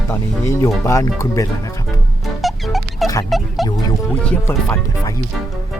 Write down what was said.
ตอนนี้อยู่บ้านคุณเบนแล้วนะครับ ขันอยู่อยู่เฮียเปิดไฟเปิดไฟอยู่